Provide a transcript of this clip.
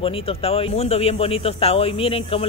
Bonito está hoy, mundo bien bonito está hoy. Miren cómo